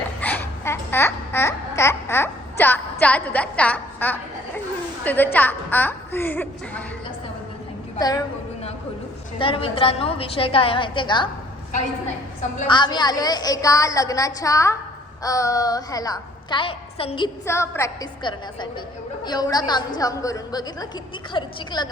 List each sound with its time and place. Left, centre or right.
0.2 s babbling: centre
5.0 s a woman's voice: centre
7.9 s a woman's voice: centre
9.4 s a woman's voice: centre
12.5 s a woman's voice: centre